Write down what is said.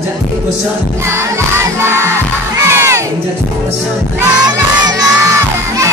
혼자 있고서 혼자 좋아서.